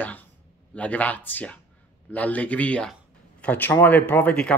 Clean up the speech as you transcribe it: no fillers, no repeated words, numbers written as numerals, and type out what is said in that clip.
La grazia, l'allegria. Facciamo le prove di